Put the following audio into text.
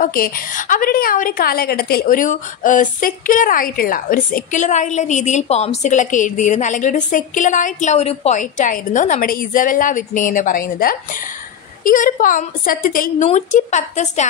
Okay, അവരുടെ ആ ഒരു കാലഘട്ടത്തിൽ ഒരു സെക്യുലർ ആയിട്ടുള്ള രീതിയിൽ പോംസുകളൊക്കെ എഴുതിയിരുന്ന അല്ലെങ്കിൽ ഒരു സെക്യുലർ ആയിട്ടുള്ള ഒരു പോയറ്റായിരുന്നു നമ്മുടെ ഇസബെല്ല വിറ്റ്നി എന്ന് പറയുന്നത്. ഈ ഒരു പോം സത്യത്തിൽ 110.